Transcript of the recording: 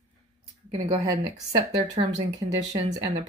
I'm going to go ahead and accept their terms and conditions and the